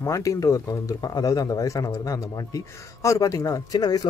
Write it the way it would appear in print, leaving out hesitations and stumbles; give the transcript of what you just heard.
மாண்டின்ற ஒருத்தன் வந்திருப்பான். அதாவது அந்த வயசானவர் தான் அந்த மாண்டி. அவர் பார்த்தீங்கன்னா சின்ன வயசுல